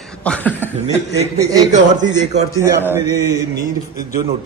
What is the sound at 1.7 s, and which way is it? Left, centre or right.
Speech, right.